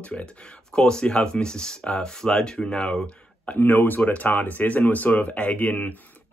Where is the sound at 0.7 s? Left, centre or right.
Centre.